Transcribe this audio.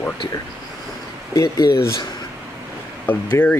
Worked here. It is a very